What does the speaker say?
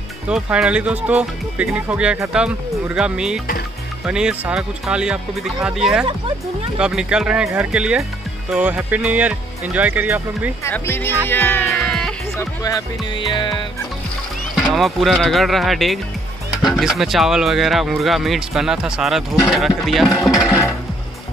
तो फाइनली दोस्तों पिकनिक हो गया ख़त्म, मुर्गा मीट पनीर सारा कुछ खा लिया, आपको भी दिखा दिया है। तो अब निकल रहे हैं घर के लिए। तो happy new year, enjoy करिए आप लोग भी। Happy new year सबको, happy new year. मामा पूरा रगड़ रहा है डेग, जिसमें चावल वगैरह मुर्गा मीट्स बना था, सारा धो के रख दिया।